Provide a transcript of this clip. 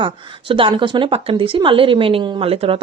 So దానికోసమనే పక్కన తీసి మళ్ళీ రిమైనింగ్ మళ్ళీ తర్వాత.